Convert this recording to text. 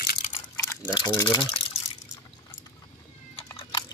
দেখো বন্ধুরা।